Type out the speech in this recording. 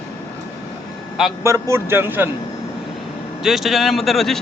Akbarpur junction যে স্টেশনের মধ্যে রয়েছে।